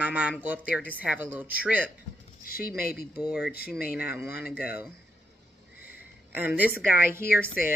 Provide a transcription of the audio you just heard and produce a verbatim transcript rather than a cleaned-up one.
My mom go up there, just have a little trip. She may be bored. She may not wanna go. Um, this guy here said,